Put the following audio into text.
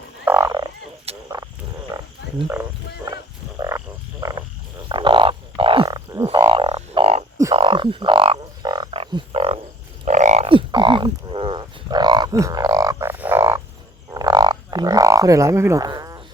เขาได้หลายไหมพี่น้อง